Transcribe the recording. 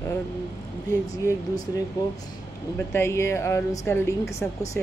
भेजिए, एक दूसरे को बताइए और उसका लिंक सबको शेयर।